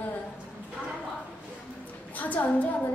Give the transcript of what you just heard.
과자 안 좋아하는.